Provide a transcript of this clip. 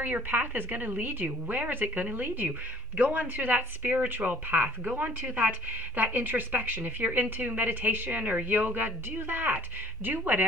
Your path is going to lead you. Where is it going to lead you? Go on to that spiritual path. Go on to that introspection. If you're into meditation or yoga, do that. Do whatever.